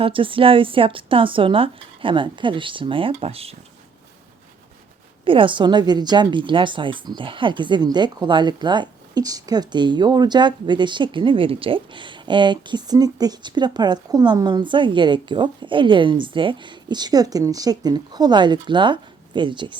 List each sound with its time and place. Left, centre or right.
0.0 s a woman's voice: right
5.2 s a woman's voice: right